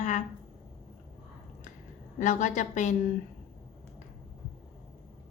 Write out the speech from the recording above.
นะคะ แล้วก็จะเป็น